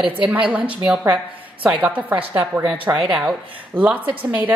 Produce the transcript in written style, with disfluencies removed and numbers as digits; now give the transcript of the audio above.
It's in my lunch meal prep. So I got the Freshd Up. We're gonna try it out. Lots of tomato.